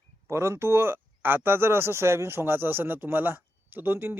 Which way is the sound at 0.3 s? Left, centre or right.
Right.